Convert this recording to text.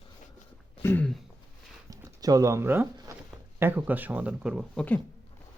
চলো আমরা একক কাজ সমাধান করব। ওকে।